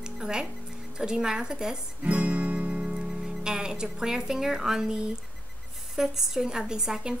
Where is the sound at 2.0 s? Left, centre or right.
Right.